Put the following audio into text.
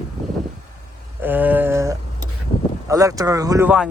Електрорегулювання.